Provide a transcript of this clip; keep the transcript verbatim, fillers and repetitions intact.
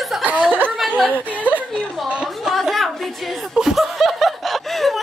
All over my left hand from you, Mom. Claws out, bitches.